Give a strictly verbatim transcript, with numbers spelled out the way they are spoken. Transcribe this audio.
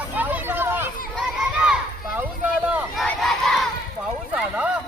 पाऊस आला, पाऊस आला, पाऊस आला.